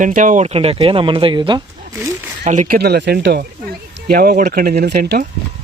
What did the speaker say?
Scent ಯಾವಾಗ ಹೊಡ್ಕೊಂಡೆ ಅಕ್ಕ? ನಮ್ಮ ಮನೆದಾಗಿದ್ದು ಅಲ್ಲಿ ಇಕ್ಕಿದ್ನಲ್ಲ ಸೆಂಟು, ಯಾವಾಗ ಹೊಡ್ಕೊಂಡೆ ನೀನು ಸೆಂಟು?